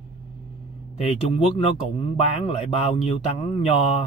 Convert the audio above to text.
Thì Trung Quốc nó cũng bán lại bao nhiêu tấn nho.